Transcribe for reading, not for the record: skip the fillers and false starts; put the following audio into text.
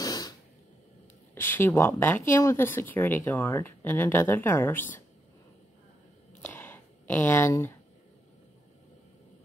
She walked back in with the security guard and another nurse, and